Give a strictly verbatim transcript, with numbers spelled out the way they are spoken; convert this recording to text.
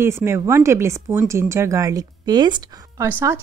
इसमें one tablespoon ginger garlic paste और साथ।